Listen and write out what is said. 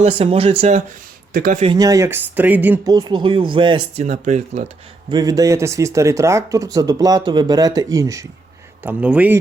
Може, це така фігня, як з трейдін послугою в Весті, наприклад. Ви віддаєте свій старий трактор, за доплату ви берете інший. Там новий.